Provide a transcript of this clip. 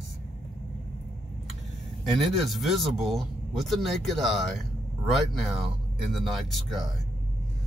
And it is visible with the naked eye right now in the night sky.